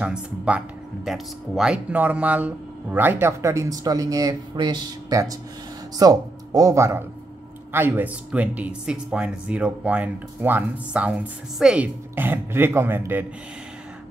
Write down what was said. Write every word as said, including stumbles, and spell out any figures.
But that's quite normal right after installing a fresh patch. So overall, i O S twenty-six point zero point one sounds safe and recommended.